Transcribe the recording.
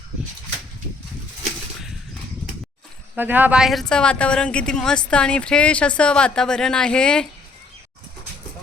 बघा बाहेरचं वातावरण किती मस्त आणि फ्रेश असं वातावरण आहे.